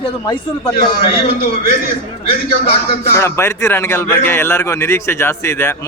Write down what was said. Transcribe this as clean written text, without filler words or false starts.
ಅದು ಮೈಸೂರು ಬರ್ತಾ ಈ ಒಂದು ವೇದಿಕೆ ಒಂದು ಹಾಕಿದಂತ ಬೈರತಿ ರಣಗಲ್ ಬಗ್ಗೆ ಎಲ್ಲರಿಗೂ ನಿರೀಕ್ಷೆ ಜಾಸ್ತಿ ಇದೆ.